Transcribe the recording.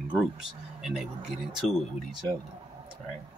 Groups, and they would get into it with each other, right?